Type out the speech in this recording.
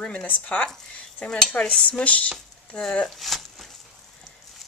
Room in this pot, so I'm going to try to smush the